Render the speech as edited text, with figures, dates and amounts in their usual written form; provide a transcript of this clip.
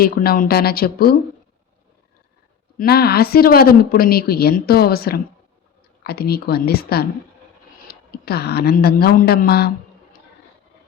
చేయకుండా ఉంటానా చెప్పు? నా ఆశీర్వాదం ఇప్పుడు నీకు ఎంతో అవసరం. అది నీకు అందిస్తాను. ఇక ఆనందంగా ఉండమ్మా.